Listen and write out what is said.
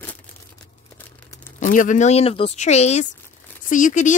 And you have a million of those trays. So you could